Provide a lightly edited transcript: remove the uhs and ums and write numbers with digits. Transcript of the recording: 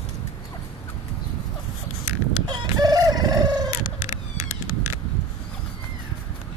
(no speech)